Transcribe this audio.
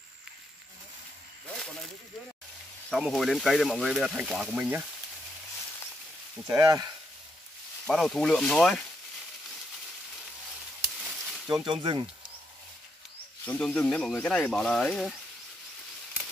Đấy, còn này những cái dưới này. Sau một hồi lên cây thì mọi người, bây giờ thành quả của mình nhé. Mình sẽ bắt đầu thu lượm thôi. Chôm chôm rừng. Chôm chôm rừng đấy mọi người, cái này bảo là ấy.